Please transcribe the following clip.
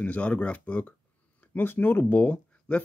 In his autograph book. Most notable, left.